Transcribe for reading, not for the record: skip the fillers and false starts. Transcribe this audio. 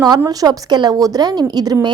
Normal ಶಾಪ್ಸ್ಗೆಲ್ಲ ಹೋದರೆ ಇದ್ರ.